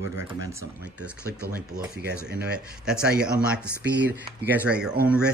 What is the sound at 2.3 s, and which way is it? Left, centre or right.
Speech, right.